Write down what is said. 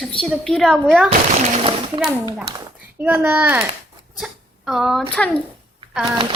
접시도 필요하고요. 이런 거 필요합니다. 이거는